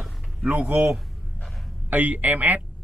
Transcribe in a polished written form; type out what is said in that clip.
Logo AMS.